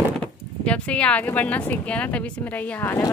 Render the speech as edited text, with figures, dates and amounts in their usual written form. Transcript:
जब से ये आगे बढ़ना सीख गया ना तभी से मेरा ये हाल है।